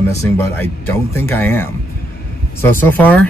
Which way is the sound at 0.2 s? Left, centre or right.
Centre.